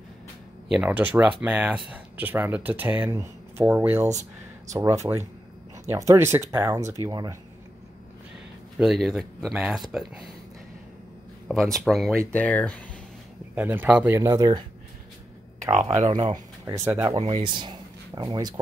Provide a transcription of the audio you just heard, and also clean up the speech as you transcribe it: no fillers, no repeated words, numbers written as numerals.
You know, just rough math, just round it to 10, 4 wheels. So roughly, you know, 36 pounds if you want to really do the math, but of unsprung weight there. And then probably another, God, I don't know. Like I said, that one weighs quite.